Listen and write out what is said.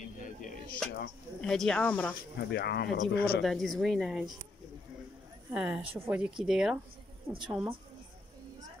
هذه عامرة. هذه عامرة. هذه مورده، هذه زوينة هذه. شوفوا هذه كي دايرة نتوما.